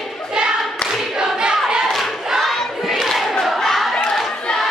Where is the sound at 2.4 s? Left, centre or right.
Centre.